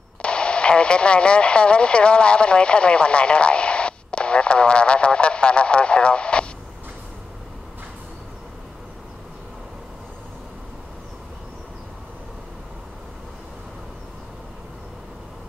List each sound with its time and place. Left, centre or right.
0.2 s speech: left